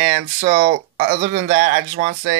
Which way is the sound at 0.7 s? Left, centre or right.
Right.